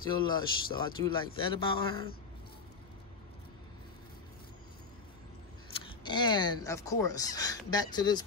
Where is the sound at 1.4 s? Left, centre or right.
Centre.